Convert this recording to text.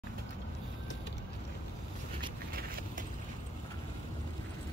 (no speech)